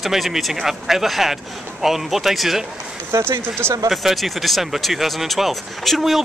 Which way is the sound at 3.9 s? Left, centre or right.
Centre.